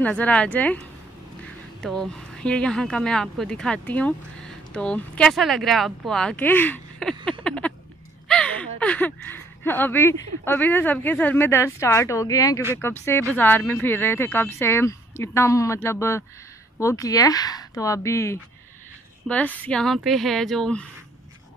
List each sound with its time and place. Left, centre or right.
0.0 s speech: centre
7.2 s a sound: centre
8.3 s speech: centre